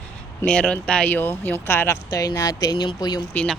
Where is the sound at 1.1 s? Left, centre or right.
Left.